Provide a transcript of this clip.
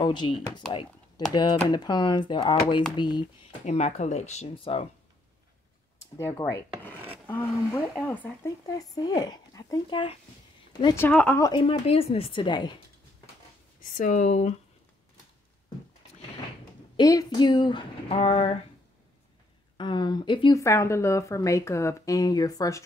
OGs. Like the Dove and the Pond's, they'll always be in my collection. So they're great. What else? I think that's it. I think I let y'all all in my business today. So if you found a love for makeup and you're frustrated